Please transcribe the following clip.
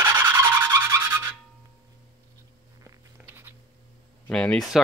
Man, these